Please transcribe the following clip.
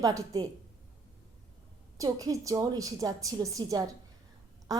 বাটিতে। চোখে জল এসে যাচ্ছিল সৃজার।